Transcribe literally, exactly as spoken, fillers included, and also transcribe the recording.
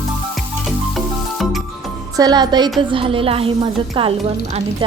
चला, आता इथं झालेलं आहे माझं कालवण आणि त्या.